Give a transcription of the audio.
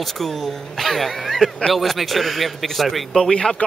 Old school, yeah. We always make sure that we have the biggest screen. But we have got